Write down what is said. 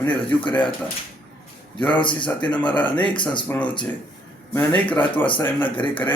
એમણે રજૂ કર્યા હતા. જોરાવરસિંહ સાથેના મારા અનેક સંસ્મરણો છે. મેં અનેક રાતવાસા એમના ઘરે કર્યા.